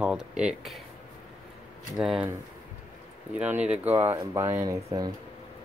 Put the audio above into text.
Called Ick, then you don't need to go out and buy anything.